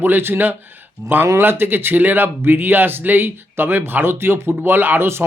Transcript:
বলেছি না, বাংলা থেকে ছেলেরা বেরিয়ে আসলেই তবে ভারতীয় ফুটবল আরও।